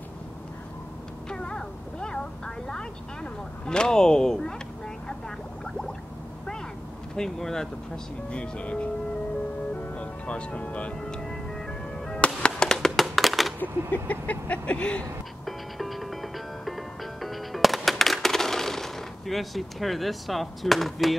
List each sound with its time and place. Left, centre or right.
1.3 s a sound: centre
3.6 s speech: centre
7.2 s speech: centre
9.9 s speech: centre
11.0 s music: centre
12.4 s a sound: centre
13.6 s vehicle: left
15.4 s music: centre